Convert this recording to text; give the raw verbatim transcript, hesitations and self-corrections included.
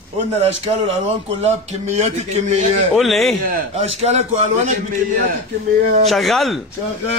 قلنا الاشكال والألوان كلها بكميات الكميات. قلنا إيه؟ اشكالك والوانك بكميات الكميات. شغال. شغال.